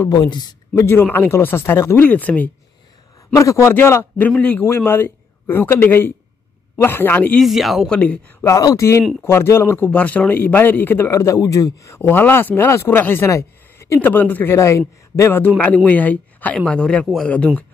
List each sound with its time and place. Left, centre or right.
0.1 s speech: left
0.7 s a man's voice: left
3.3 s speech: left
3.7 s a man's voice: left
7.3 s speech: centre
7.9 s speech: centre
8.5 s speech: left
9.8 s a man's voice: centre
11.1 s speech: left
13.3 s a sound: left
14.0 s a man's voice: left
16.5 s speech: centre